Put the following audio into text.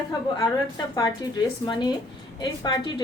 দেখাবো আরও একটা পার্টি ড্রেস, মানে এই পার্টি।